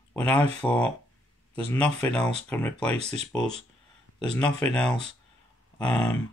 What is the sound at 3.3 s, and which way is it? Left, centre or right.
Speech, centre.